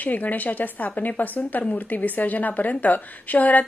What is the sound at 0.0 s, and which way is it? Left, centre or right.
A woman's voice, left.